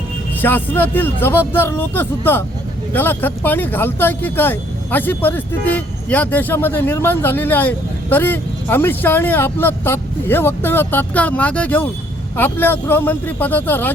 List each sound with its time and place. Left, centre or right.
0.4 s speech: centre